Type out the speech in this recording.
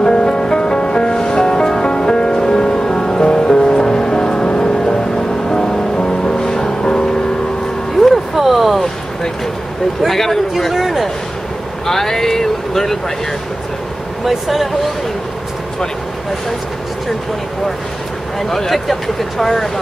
Beautiful. Thank you. Thank you. How did you learn it? I learned it by ear. That's it. My son, how old are you? 20. My son's just turned 24. And he picked up the guitar about